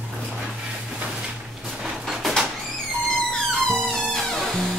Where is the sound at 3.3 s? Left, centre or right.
Centre.